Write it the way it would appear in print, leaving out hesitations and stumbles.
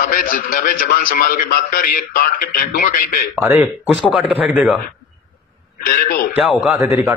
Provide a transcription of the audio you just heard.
अबे अबे जबान संभाल के बात कर, ये काट के फेंक दूंगा कहीं पे। अरे किसको काट के फेंक देगा? तेरे को। क्या औकात है तेरी काट।